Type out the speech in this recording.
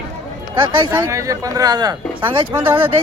काय सांग? 15,000. सांगायचे 15,000.